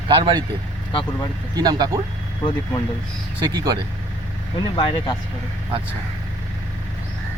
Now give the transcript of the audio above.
কার বাড়িতে? কাকুর বাড়িতে। কি নাম কাকুর? প্রদীপ মণ্ডল। সে কি করে? উনি বাইরে কাজ করে। আচ্ছা।